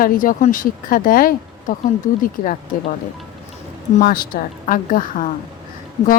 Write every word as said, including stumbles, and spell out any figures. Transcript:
যখন শিক্ষা দেয় তখন দুদিক রাখতে বলে। মাস্টার, আজ্ঞা হাঁ।